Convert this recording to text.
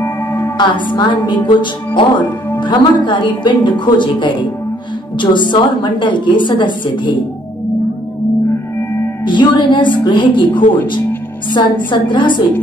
आसमान में कुछ और भ्रमणकारी पिंड खोजे गए जो सौर मंडल के सदस्य थे। यूरेनस ग्रह की खोज सन 1700।